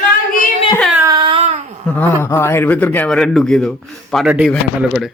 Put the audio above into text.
হ্যাঁ, এর ভেতর ক্যামেরা ঢুকিয়ে দেবো, পাটা টিপ, হ্যাঁ ভালো করে।